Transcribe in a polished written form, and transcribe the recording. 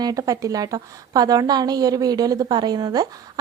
പറ്റില്ല കേട്ടോ. അപ്പോൾ അതുകൊണ്ടാണ് ഈ ഒരു വീഡിയോയിൽ ഇത് പറയുന്നത്.